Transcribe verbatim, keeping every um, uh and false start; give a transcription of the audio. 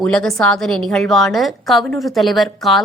உலக சாதனை நிகழ்வான கவினுறு தலைவர் கால்.